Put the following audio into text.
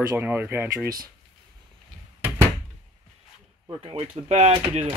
On all your pantries. Working our way to the back, you do